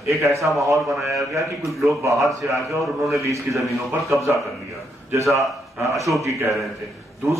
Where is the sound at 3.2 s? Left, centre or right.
Right.